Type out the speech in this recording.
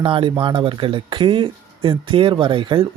மாணவர்களுக்கு தேர்வறைகள்.